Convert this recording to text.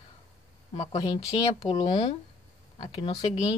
Uma correntinha, pulo um, aqui no seguinte.